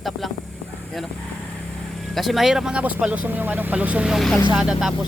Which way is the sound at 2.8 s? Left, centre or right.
Centre.